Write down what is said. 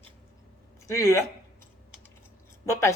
อีหลี บ่ไป